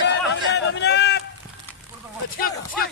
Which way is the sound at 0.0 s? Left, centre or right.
Left.